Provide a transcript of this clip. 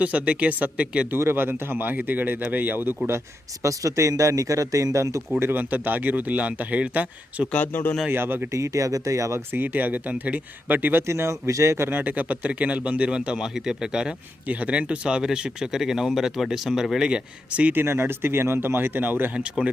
ಸದ್ಯಕ್ಕೆ ಸತ್ಯಕ್ಕೆ ದೂರವಾದಂತಹ ಮಾಹಿತಿಗಳಿದ್ದಾವೆ, ಯಾವುದು ಕೂಡ ಸ್ಪಷ್ಟತೆಯಿಂದ ನಿಖರತೆಯಿಂದ ಅಂತೂ ಕೂಡಿರುವಂಥದ್ದಾಗಿರುವುದಿಲ್ಲ ಅಂತ ಹೇಳ್ತಾ, ಸೊ ಕಾದ್ ನೋಡೋಣ ಯಾವಾಗ TET ಆಗುತ್ತೆ, ಯಾವಾಗ CET ಆಗುತ್ತೆ ಅಂತ ಹೇಳಿ. ಬಟ್ ಇವತ್ತಿನ ವಿಜಯ ಕರ್ನಾಟಕ ಪತ್ರಿಕೆಯಲ್ಲಿ ಬಂದಿರುವಂಥ ಮಾಹಿತಿಯ ಪ್ರಕಾರ ಈ 18,000 ಶಿಕ್ಷಕರಿಗೆ ನವೆಂಬರ್ ಅಥವಾ ಡಿಸೆಂಬರ್ ವೇಳೆಗೆ CETನ ನಡೆಸ್ತೀವಿ ಅನ್ನುವಂಥ ಮಾಹಿತಿಯನ್ನು ಅವರೇ ಹಂಚಿಕೊಂಡಿರುವಂಥ.